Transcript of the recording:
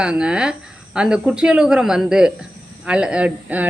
அந்த குற்றியலுகரம் வந்து.